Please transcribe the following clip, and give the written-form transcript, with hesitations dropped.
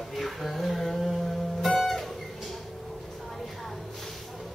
สดีครับ สวัสดีค่ะ